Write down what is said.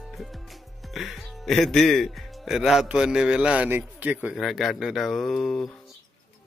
यति रात पर्ने बेला अनि के कुखुरा काट्नु र हो।